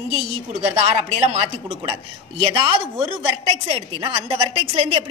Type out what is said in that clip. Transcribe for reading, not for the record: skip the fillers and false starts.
இங்கே இ கொடுக்கறது, ஆர் அப்படியெல்லாம் மாற்றி கொடுக்கக்கூடாது. ஏதாவது ஒரு வெர்டெக்ஸ் எடுத்தீங்கன்னா அந்த வெர்டெக்ஸ்லேருந்து எப்படி